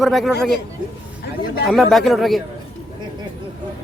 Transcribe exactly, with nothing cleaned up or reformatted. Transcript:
കൂടെ ബാക്കിലോട്ടിറങ്ങി അമ്മ, ബാക്കിലോട്ടിറങ്ങി.